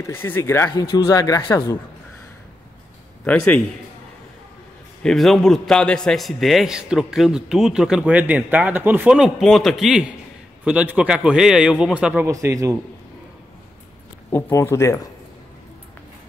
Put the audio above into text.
Precisa de graxa, a gente usa a graxa azul. Então é isso aí. Revisão brutal dessa S10, trocando tudo, trocando correia dentada. Quando for no ponto aqui, foi de colocar a correia, eu vou mostrar pra vocês o ponto dela.